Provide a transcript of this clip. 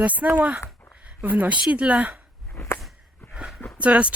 Zasnęła w nosidle. Coraz